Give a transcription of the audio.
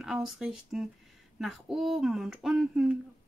Ausrichten, nach oben und unten.